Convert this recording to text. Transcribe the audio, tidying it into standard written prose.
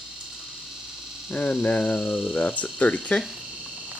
And now that's at 30K.